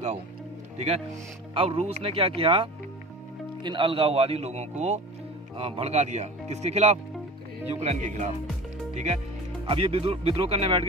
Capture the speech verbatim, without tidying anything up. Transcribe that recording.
अलगाव, ठीक है। अब रूस ने क्या किया, इन अलगाववादी लोगों को भड़का दिया, किसके खिलाफ? यूक्रेन के खिलाफ, ठीक है। अब ये विद्रोह करने बैठ गए।